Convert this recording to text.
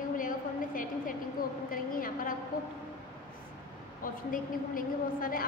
मिलेगा फ़ोन में सेटिंग को ओपन करेंगे। यहाँ पर आपको ऑप्शन देखने को मिलेंगे बहुत सारे।